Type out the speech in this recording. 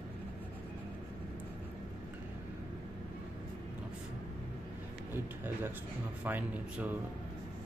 It has extra fine nib, so.